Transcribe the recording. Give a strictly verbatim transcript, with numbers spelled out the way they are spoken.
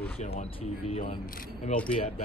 You know, on T V, on M L B at Bat.